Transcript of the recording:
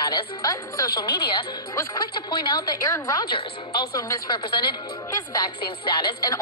But social media was quick to point out that Aaron Rodgers also misrepresented his vaccine status and.